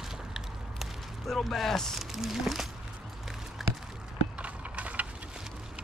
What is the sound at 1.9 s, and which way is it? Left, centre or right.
Speech, centre.